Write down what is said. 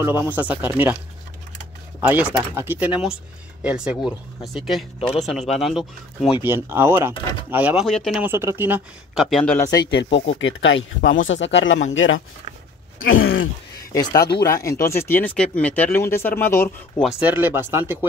Lo vamos a sacar, mira. Ahí está, aquí tenemos el seguro. Así que todo se nos va dando muy bien. Ahora, ahí abajo ya tenemos otra tina capeando el aceite, el poco que cae. Vamos a sacar la manguera. Está dura, entonces tienes que meterle un desarmador o hacerle bastante juego.